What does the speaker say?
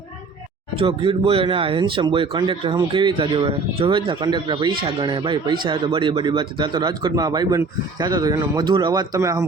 જો cute boy અને આ handsome boy conductor હમ કેવી રીતે જોવે જોવે જ ને. કંડક્ટર પૈસા ગણે ભાઈ, પૈસા તો બડી બડી બાત. ત્યાં તો રાજકોટમાં ભાઈબંધ જતો હતો, એનો મધુર અવાજ તમે.